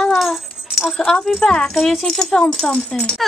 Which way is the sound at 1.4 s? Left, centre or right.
Left.